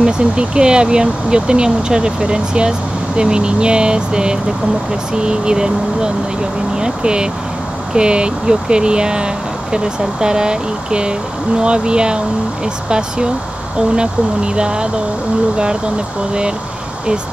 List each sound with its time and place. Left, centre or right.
0.0 s speech: right
13.7 s speech: centre